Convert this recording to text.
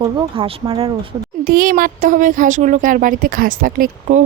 করব, ঘাস মারার ওষুধ দিয়ে মারতে হবে ঘাসগুলোকে। আর বাড়িতে ঘাস থাকলে একটুও